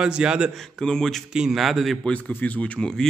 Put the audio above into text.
Rapaziada, que eu não modifiquei nada depois que eu fiz o último vídeo.